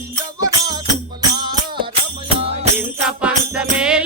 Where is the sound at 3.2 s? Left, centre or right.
Centre.